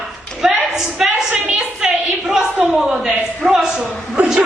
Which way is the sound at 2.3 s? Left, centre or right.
Centre.